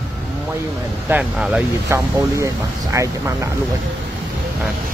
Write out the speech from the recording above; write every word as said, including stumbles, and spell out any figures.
ថ្មីមែនតើ។ ឥឡូវរៀបចំប៉ូលីឯង បាទ ស្អែកបានដាក់លក់ឯង បាទ។